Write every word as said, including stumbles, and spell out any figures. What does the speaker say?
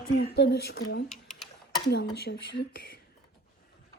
altı nokta beş gram. Yanlış ölçtük.